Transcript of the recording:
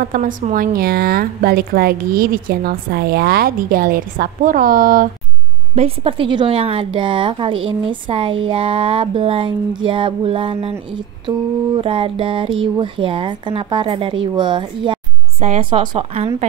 Teman-teman semuanya, balik lagi di channel saya di Galeri Sapuro. Baik, seperti judul yang ada, kali ini saya belanja bulanan itu rada riweh ya. Kenapa rada riweh? Iya, saya sok-sokan.